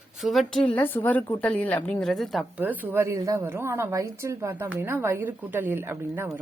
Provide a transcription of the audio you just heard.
சுவற்றில் சுவரு கூட்டல் இல் அப்படிங்கிறது தப்பு, சுவரில் தான் வரும். ஆனா வயிற்றில் பார்த்தோம் அப்படின்னா வயிறு கூட்டல் இல் அப்படின்னு தான் வரும்.